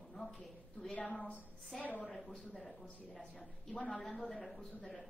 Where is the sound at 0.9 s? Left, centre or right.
Left.